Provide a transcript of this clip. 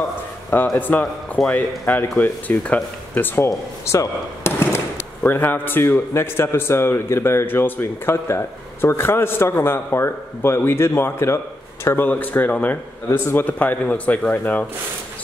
It's not quite adequate to cut this hole. So we're gonna have to, next episode, get a better drill so we can cut that. So we're kind of stuck on that part, but we did mock it up. Turbo looks great on there. This is what the piping looks like right now.